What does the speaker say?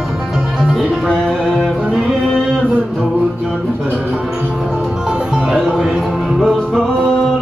Take a traveling in the North Country Fair, where the wind blows cold.